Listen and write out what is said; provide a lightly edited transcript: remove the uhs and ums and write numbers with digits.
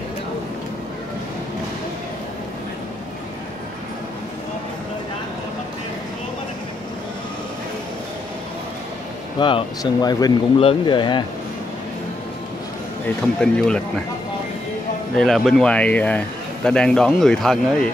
Wow, sân bay Vinh cũng lớn rồi ha. Đây thông tin du lịch nè. Đây là bên ngoài ta đang đón người thân đó vậy.